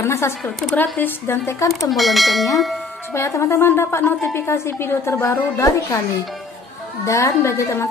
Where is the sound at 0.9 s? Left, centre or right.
Left.